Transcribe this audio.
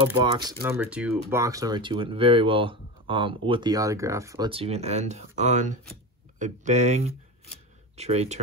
Box number two. Box number two went very well with the autograph. Let's even end on a bang. Trea.